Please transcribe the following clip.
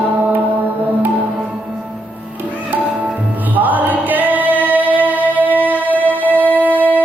ہر کے۔